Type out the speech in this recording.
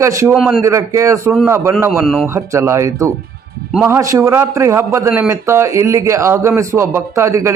ಶಿವಮಂದಿರಕ್ಕೆ ಸುಣ್ಣ ಬಣ್ಣವನ್ನು ಹಚ್ಚಲಾಯಿತು. ಮಹಾಶಿವರಾತ್ರಿ ಹಬ್ಬದ ನಿಮಿತ್ತ ಇಲ್ಲಿಗೆ ಆಗಮಿಸುವ ಭಕ್ತಾದಿಗಳಿಗೆ.